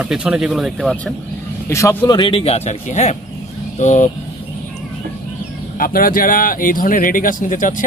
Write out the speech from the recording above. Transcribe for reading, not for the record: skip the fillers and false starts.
পেছনে যেগুলো দেখতে পাচ্ছেন এই সবগুলো রেডি গাছ আর কি। হ্যাঁ, তো আপনারা যারা এই ধরনের রেডি গাছ নিতে চাচ্ছেন।